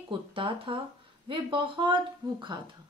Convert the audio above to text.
कुत्ता था, वे बहुत भूखा था।